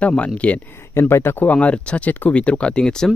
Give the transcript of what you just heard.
Man·gen. Ian baitako anga 800-ko withdraw ka·atengachim.